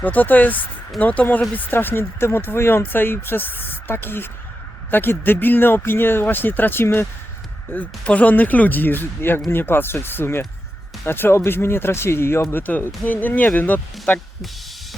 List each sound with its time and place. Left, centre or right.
0.0 s speech: left
1.7 s speech: left
8.0 s speech: left
13.1 s speech: left